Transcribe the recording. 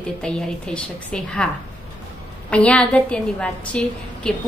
તૈયારી થઈ શકશે. હા, અહીંયા અગત્યની વાત છે કે